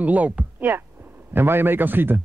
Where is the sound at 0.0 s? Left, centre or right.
Right.